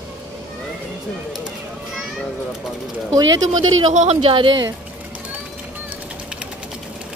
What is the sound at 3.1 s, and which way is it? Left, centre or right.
Speech, right.